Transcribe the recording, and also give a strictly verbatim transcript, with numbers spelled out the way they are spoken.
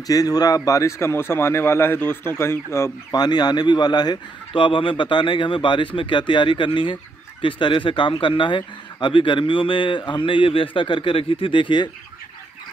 Change हो रहा है, बारिश का मौसम आने वाला है दोस्तों, कहीं पानी आने भी वाला है। तो अब हमें बताना है कि हमें बारिश में क्या तैयारी करनी है, किस तरह से काम करना है। अभी गर्मियों में हमने ये व्यवस्था करके रखी थी। देखिए।